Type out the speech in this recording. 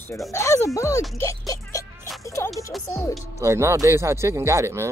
That's a bug. Get. You trying to get your sandwich. Like nowadays, hot chicken got it, man.